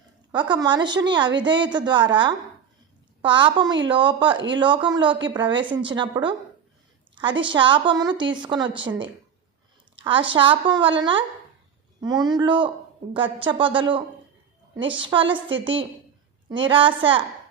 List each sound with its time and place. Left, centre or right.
0.3 s a woman's voice: centre
15.0 s a woman's voice: centre